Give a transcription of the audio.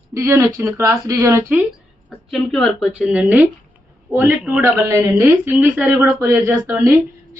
Design వచ్చింది, cross design వచ్చి చెమ్కి work వచ్చిందండి. ఓన్లీ 299 అండి. సింగిల్ శారీ కూడా కొరియర్ చేస్తామండి.